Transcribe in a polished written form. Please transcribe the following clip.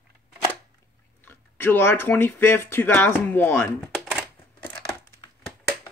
July 25th, 2001.